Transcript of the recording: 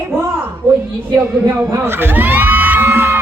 พ่อ โอ้ย หีเขี้ยวคือแพ้วเพ้าเลย